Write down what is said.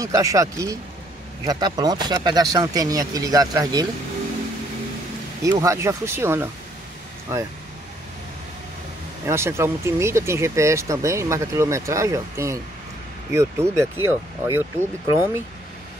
Encaixar aqui, já tá pronto. Você vai pegar essa anteninha aqui e ligar atrás dele. E o rádio já funciona. Olha. É uma central multimídia, tem GPS também, marca quilometragem, ó. Tem YouTube aqui, ó. Ó, YouTube, Chrome.